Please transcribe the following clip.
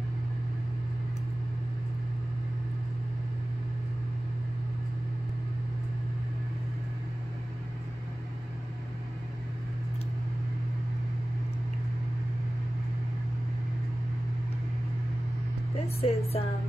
This is